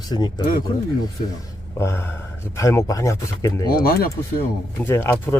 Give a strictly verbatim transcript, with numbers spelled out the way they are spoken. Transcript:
없으니까. 그죠? 네, 그런 일은 없어요. 와, 발목 많이 아프셨겠네요. 어, 많이 아팠어요. 이제 앞으로.